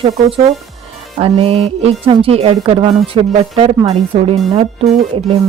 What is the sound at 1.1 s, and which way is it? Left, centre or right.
Speech, right.